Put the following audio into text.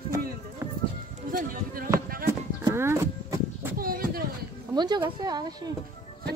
보이는데요? 우선 여기 들어갔다가 아. 오빠 오면 들어가야지. 먼저 갔어요, 아가씨.